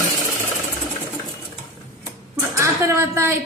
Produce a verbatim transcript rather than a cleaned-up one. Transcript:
ఇప్పుడు ఆ తర్వాత.